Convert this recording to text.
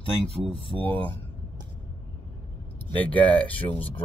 Thankful for that God shows grace.